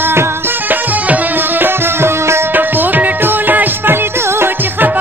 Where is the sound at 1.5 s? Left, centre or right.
Right.